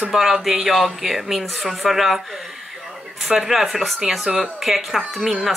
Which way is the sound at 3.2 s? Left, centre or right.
Centre.